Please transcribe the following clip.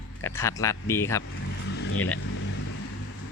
กระทัดรัดดีครับ นี่แหละ